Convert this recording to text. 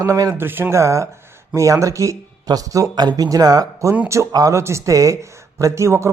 దారుణమైన దృశ్యంగా మీ అందరికీ ప్రస్తుతం అనిపించిన కొంచెం ఆలోచిస్తే ప్రతి ఒక్కరు.